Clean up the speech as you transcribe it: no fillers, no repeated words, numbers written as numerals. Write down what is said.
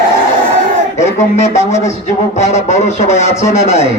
এরকম মেয়ে বাংলাদেশের যুবক ভাইরা বড় সবাই আছে না নাই?